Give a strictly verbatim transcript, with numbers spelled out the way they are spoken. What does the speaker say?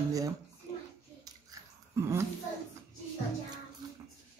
Yeah. Mm-hmm.